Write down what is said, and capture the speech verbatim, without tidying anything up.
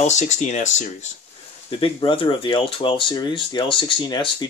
L sixteen S series. The big brother of the L twelve series, the L sixteen S features